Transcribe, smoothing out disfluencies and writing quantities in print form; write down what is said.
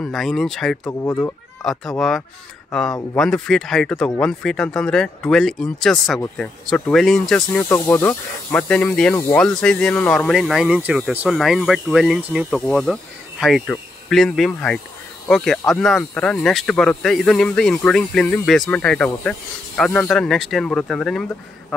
9 inch height ತೊಗೋಬೋದು ಅಥವಾ 1 feet height 1 feet ಅಂತಂದರೆ 12 ಇಂಚಸ್ ಆಗುತ್ತೆ. ಸೊ 12 ಇಂಚಸ್ ನೀವು ತೊಗೋಬೋದು. ಮತ್ತು ನಿಮ್ದು ಏನು ವಾಲ್ ಸೈಜ್ ಏನು ನಾರ್ಮಲಿ 9 ಇಂಚ್ ಇರುತ್ತೆ. So 9 by 12 inch ನೀವು ತೊಗೋಬೋದು height, plinth beam height. Okay, ಅದ ನಂತರ ನೆಕ್ಸ್ಟ್ ಬರುತ್ತೆ, ಇದು ನಿಮ್ಮದು including plinth beam basement height ಆಗುತ್ತೆ. ಅದ ನಂತರ ನೆಕ್ಸ್ಟ್ ಏನು ಬರುತ್ತೆ ಅಂದರೆ ನಿಮ್ಮದು.